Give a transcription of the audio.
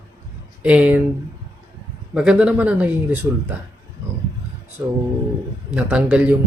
And maganda naman ang naging resulta, no? So, natanggal yung